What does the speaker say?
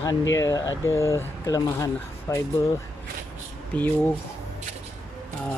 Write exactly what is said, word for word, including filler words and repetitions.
Dia ada kelemahan fiber P U. Uh,